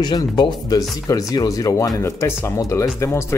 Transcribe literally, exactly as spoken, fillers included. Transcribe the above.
Both the Zeekr zero zero one and the Tesla Model S demonstrate